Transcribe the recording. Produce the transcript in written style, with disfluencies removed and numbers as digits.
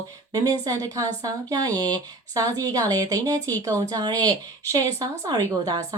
မမင်ဆန်တစ်ခါစားပြရင်စားစည်းကလည်းသိန်းနဲ့ချီကုန်ကြတဲ့ရှယ်အစားအစာတွေကိုသာစား။